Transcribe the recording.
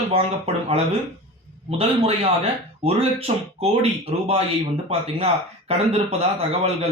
வாங்கப்படும் அளவு முதல் முறையாக 1 லட்சம் கோடி ரூபாயை வந்து பாத்தீங்கன்னா கடந்திருப்பதா தகவல்கள்.